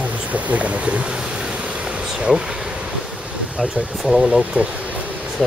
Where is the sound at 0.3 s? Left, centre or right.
Right.